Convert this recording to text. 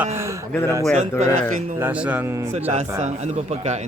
Ang ganda ng weather. Doon pala kinunan. Lasang So lasang, ano ba pagkain?